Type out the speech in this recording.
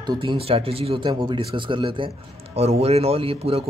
तो तीन स्ट्रैटेजीज होते हैं, वो भी डिस्कस कर लेते हैं। और over and all ये पूरा।